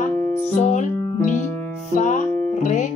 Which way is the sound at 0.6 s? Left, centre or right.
Left.